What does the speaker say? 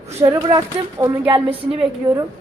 Kuşları bıraktım. Onun gelmesini bekliyorum.